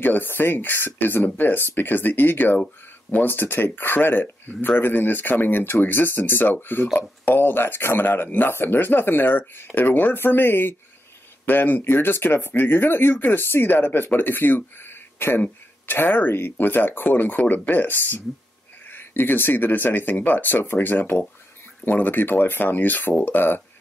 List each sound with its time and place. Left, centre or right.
0.0 s speech: left